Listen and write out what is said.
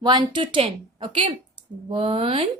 1 to 10. Okay. 1,